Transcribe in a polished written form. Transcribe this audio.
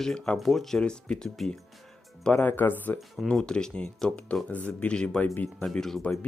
Або через P2P. Переказ внутрішній, тобто з біржі Bybit на біржу Bybit.